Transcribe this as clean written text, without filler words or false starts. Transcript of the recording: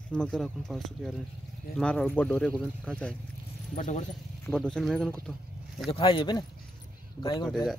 मगर अपन पास यार मारा बड्डो रे गोविंद कहाँ जाए? बड्डो कर बड्डो से मैं कन कुत्तो। जो खाई जेबे ना। खाई।